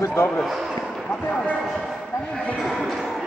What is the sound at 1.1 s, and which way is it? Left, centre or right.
Speech, left.